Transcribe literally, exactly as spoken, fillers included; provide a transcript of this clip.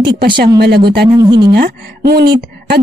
Muntik pa siyang malagutan ng hininga, ngunit agad